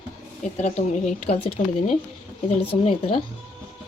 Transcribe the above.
ಈ ಥರ ತುಂಬ ಹಿಟ್ಟು ಕಲಸಿಟ್ಕೊಂಡಿದ್ದೀನಿ. ಇದರಲ್ಲಿ ಸುಮ್ಮನೆ ಈ ಥರ.